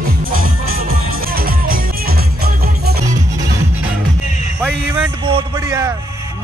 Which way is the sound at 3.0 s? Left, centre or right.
Centre.